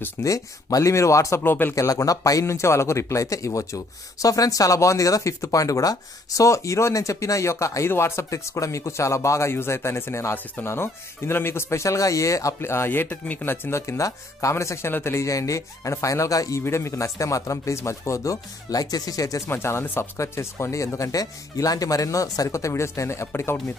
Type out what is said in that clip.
కనిపిస్తుంది. మళ్ళీ మీరు వాట్సాప్ లోపలికి వెళ్లకుండా పైన నుంచే వాళ్ళకు రిప్లై అయితే ఇవ్వచ్చు. సో ఫ్రెండ్స్, చాలా బాగుంది కదా ఫిఫ్త్ పాయింట్ కూడా. సో ఈ రోజు నేను చెప్పిన ఈ యొక్క 5 వాట్సాప్ ట్రిక్స్ కూడా మీకు చాలా బాగా యూజ్ అవుతాయి అనేసి నేను ఆశిస్తున్నాను. ఇందులో మీకు స్పెషల్గా ఏ ట్రిక్ మీకు నచ్చిందో కింద కామెంట్ సెక్షన్లో తెలియజేయండి. అండ్ ఫైనల్గా ఈ వీడియో మీకు నచ్చితే మాత్రం ప్లీజ్ మర్చిపోవద్దు, లైక్ చేసి షేర్ చేసి మన ఛానల్ని సబ్స్క్రైబ్ చేసుకోండి. ఎందుకంటే ఇలాంటి మరెన్నో సరికొత్త వీడియోస్ నేను ఎప్పటికప్పుడు మీకు